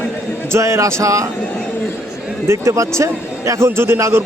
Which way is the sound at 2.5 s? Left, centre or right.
Right.